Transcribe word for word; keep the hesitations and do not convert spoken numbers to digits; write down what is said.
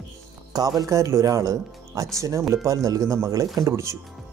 കാവൽക്കാരിലൊരാൾ അച്ഛന് മുലപ്പാൽ നൽകുന്ന മകളെ കണ്ടുപിടിച്ചു.